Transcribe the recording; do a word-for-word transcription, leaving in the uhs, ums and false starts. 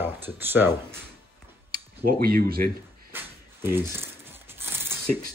Started. So what we're using is six.